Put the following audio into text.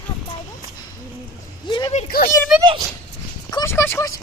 Kattaydı? 21. Koş. 21. Koş koş koş.